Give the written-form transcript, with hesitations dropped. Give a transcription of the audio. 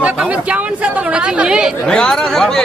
कम 5100 तो होना चाहिए।